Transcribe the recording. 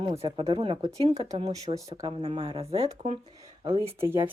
Це подарунок оцінка, тому що ось така вона має розетку. Листя я.